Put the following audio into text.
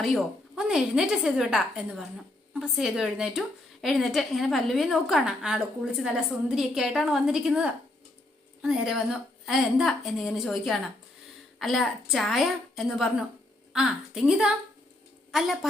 അറിയോ? ഒന്ന് എഴുന്നേറ്റ് സേതു ഏട്ടാ എന്ന് പറഞ്ഞു. അപ്പൊ സേതു എഴുന്നേറ്റു. എഴുന്നേറ്റ് ഇങ്ങനെ പല്ലവിയെ നോക്കുകയാണ്. ആള് കുളിച്ച് നല്ല സുന്ദരിയൊക്കെ ആയിട്ടാണ് വന്നിരിക്കുന്നത്. നേരെ വന്നു. എന്താ എന്നിങ്ങനെ ചോദിക്കുകയാണ്. അല്ല ചായ എന്ന് പറഞ്ഞു. ആ തിങ്ങിതാ. അല്ല.